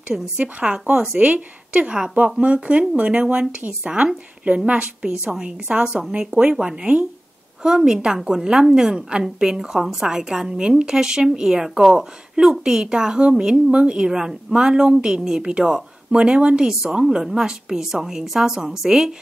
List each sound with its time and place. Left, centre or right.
0.4 s a woman's voice: right
6.5 s a woman's voice: centre